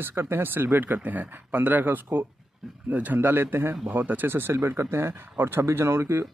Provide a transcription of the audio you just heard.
करते हैं, सेलिब्रेट करते हैं। 15 अगस्त को झंडा लेते हैं, बहुत अच्छे से सेलिब्रेट करते हैं और 26 जनवरी की।